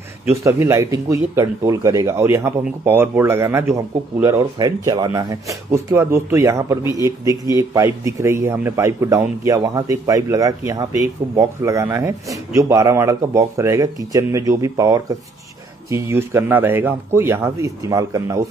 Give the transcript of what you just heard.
जो सभी लाइटिंग को ये कंट्रोल करेगा। और यहाँ पर हमको पावर बोर्ड लगाना जो हमको कूलर और फैन चलाना है। उसके बाद दोस्तों यहाँ पर भी एक देखिए एक पाइप दिख रही है, हमने पाइप को डाउन किया, वहां से एक पाइप लगा के यहाँ पे एक बॉक्स लगाना है जो 12 मॉडल का बॉक्स रहेगा। किचन में जो भी पावर का चीज यूज करना रहेगा हमको यहाँ से इस्तेमाल करना।